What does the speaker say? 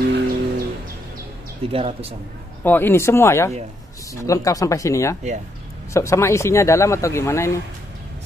300-an. Oh, ini semua ya? Iya. Ini. Lengkap sampai sini ya? Iya. Sama isinya dalam atau gimana ini?